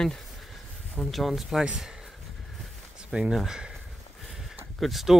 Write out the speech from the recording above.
On John's place. It's been a good storm.